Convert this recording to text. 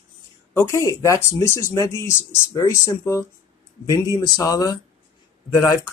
Okay, that's Mrs. Medhi's very simple Bhindi Masala that I've